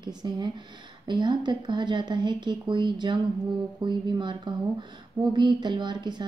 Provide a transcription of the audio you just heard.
किस्से हैं। यहाँ तक कहा जाता है कि कोई जंग हो, कोई भी मार्का हो, वो भी तलवार के साथ।